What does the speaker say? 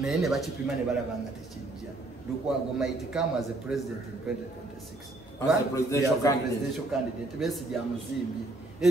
Naye ne bakipima ne balaba nga tekijja. Lukwago might come as a president in 2026. As a presidential candidate. Presidential candidate. Besigye amuzimbye.